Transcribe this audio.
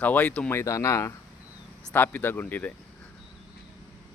ಕವಾಯತು ಮೈದಾನ ಸ್ಥಾಪಿತಗೊಂಡಿದೆ.